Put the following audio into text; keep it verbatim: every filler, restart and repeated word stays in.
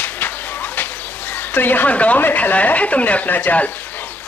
तो यहाँ गांव में फैलाया है तुमने अपना जाल।